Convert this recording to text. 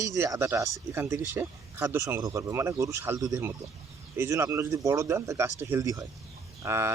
যে আদাটা আছে এখান থেকে সে খাদ্য সংগ্রহ করবে, মানে গরু শাল দুধের মতো। এই জন্য আপনারা যদি বড় দেন তা গাছটা হেলদি হয়। আর।